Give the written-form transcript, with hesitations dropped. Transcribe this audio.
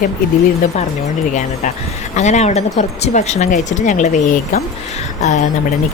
ഇതിലിരുന്ന് പറഞ്ഞുകൊണ്ടിരിക്കുകയാണ് കേട്ടോ. അങ്ങനെ അവിടെ നിന്ന് കുറച്ച് ഭക്ഷണം കഴിച്ചിട്ട് ഞങ്ങൾ വേഗം നമ്മുടെ